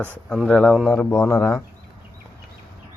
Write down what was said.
అందరూ ఎలా ఉన్నారు? బాగున్నారా?